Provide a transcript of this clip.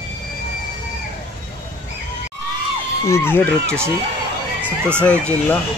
ఈ థియేటర్ వచ్చేసి సత్యసాయి జిల్లా.